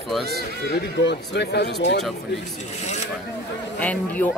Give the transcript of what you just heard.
For us, so if we just pitch up for next year, we should be fine. And your